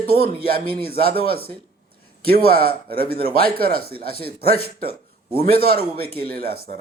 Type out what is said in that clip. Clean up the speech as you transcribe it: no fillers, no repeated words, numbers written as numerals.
दोन यामिनी जाधव असेल किंवा रवींद्र वायकर असेल, असे भ्रष्ट उमेदवार उभे केलेले असताना.